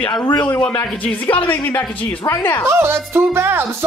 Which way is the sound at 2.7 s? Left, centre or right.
Right.